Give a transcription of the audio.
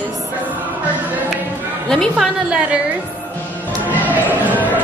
Let me find the letters.